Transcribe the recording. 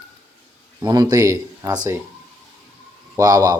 म्हणून ते असं आहे. वा वा.